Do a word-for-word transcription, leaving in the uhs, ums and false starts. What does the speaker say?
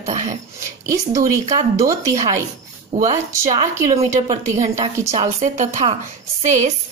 है। इस दूरी का दो तिहाई वह चार किलोमीटर प्रति घंटा की चाल से तथा शेष।